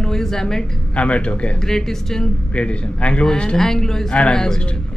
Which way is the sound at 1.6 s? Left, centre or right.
Centre.